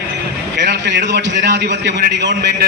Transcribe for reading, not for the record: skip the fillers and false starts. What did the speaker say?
കേരളത്തിലെ ഇടതുപക്ഷ ജനാധിപത്യ മുന്നണി ഗവൺമെന്റ്.